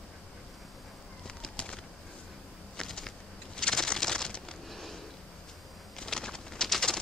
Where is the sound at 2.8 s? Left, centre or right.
Centre.